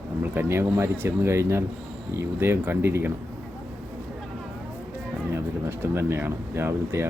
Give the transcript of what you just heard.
നമ്മൾ കന്യാകുമാരി ചെന്ന് കഴിഞ്ഞാൽ ഈ ഉദയം കണ്ടിരിക്കണം, അല്ലെങ്കിൽ അതൊരു നഷ്ടം തന്നെയാണ്. രാവിലത്തെ.